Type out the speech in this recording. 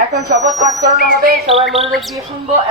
এখন শপথ পাঠ করানো হবে, সবাই মনোযোগ দিয়ে শুনবো।